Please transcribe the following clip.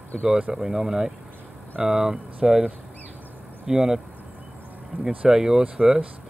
the guys that we nominate. So if you want to, you can say yours first.